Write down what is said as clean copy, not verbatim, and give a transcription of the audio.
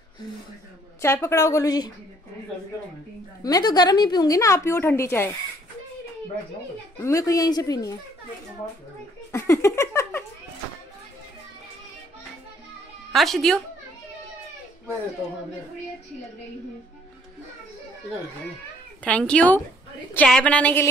चाय पकड़ाओ गोलू जी। मैं तो गर्म ही पीऊंगी ना, आप पियो ठंडी चाय। मेरे को यहीं से पीनी है। हर्ष दियो। Thank you चाय बनाने के लिए।